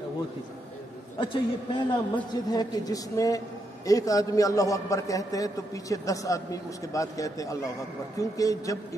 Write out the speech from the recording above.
वो थी। अच्छा, ये पहला मस्जिद है कि जिसमें एक आदमी अल्लाह अकबर कहते हैं तो पीछे 10 आदमी उसके बाद कहते हैं अल्लाह अकबर, क्योंकि जब।